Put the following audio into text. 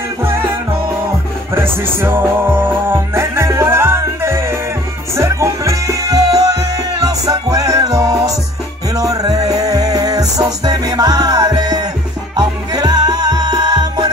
El cuerno, precisión en el volante, ser cumplido en los acuerdos y los rezos de mi madre, aunque la